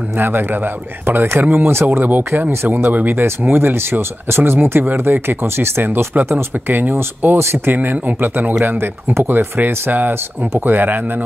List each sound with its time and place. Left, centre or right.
0.2 s speech: right
8.6 s speech: right